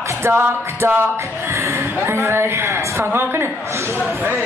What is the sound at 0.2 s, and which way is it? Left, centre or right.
Speech, right.